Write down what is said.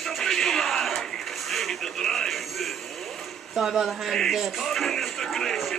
Die by the hand of this.